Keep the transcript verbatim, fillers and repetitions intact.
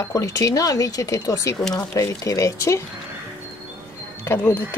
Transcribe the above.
Količina, vi ćete to sigurno napraviti veće kad budete.